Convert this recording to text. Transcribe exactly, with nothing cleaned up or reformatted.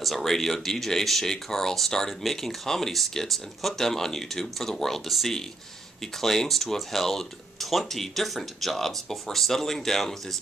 As a radio D J, Shay Carl started making comedy skits and put them on YouTube for the world to see. He claims to have held twenty different jobs before settling down with his